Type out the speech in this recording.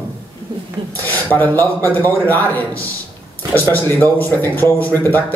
But I love my devoted audience, especially those with enclosed reproductive